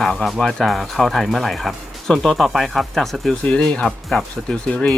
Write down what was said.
าวครับว่าจะเข้าไทยเมื่อไหร่ครับ ส่วนตัวต่อไปครับจาก Steel Series ครับกับ Steel Series.